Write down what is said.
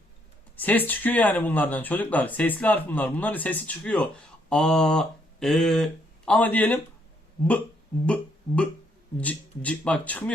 Ses çıkıyor yani bunlardan çocuklar. Sesli harf bunlar. Bunların sesi çıkıyor. A, E ama diyelim B, B, B, C, C. Bak çıkmıyor.